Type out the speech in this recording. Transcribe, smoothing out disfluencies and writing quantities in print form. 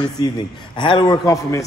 This evening. I had to work on for me.